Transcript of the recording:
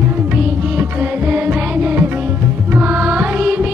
බිහි කළ මැනවි. මාහිමි.